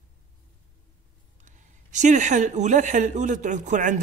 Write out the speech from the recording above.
شنو الحالة الأولى؟ الحالة الأولى تكون عندنا.